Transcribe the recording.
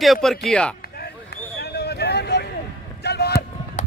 के ऊपर किया।